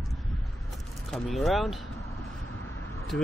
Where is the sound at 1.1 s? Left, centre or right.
Centre.